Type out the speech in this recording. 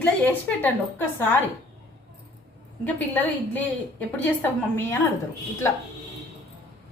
ఇట్లా చేసి పెట్టండి ఒక్కసారి. ఇంకా పిల్లలు ఇడ్లీ ఎప్పుడు చేస్తావు మమ్మీ అని అడుగుతారు ఇట్లా.